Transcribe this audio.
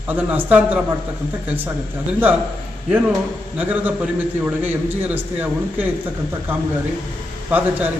ಅದನ್ನು ಹಸ್ತಾಂತರ ಮಾಡ್ತಕ್ಕಂಥ ಕೆಲಸ ಆಗುತ್ತೆ. ಅದರಿಂದ ಏನು ನಗರದ ಪರಿಮಿತಿಯೊಳಗೆ MG ರಸ್ತೆಯ ಉಳಿಕೆ ಇರ್ತಕ್ಕಂಥ ಕಾಮಗಾರಿ, ಪಾದಚಾರಿ.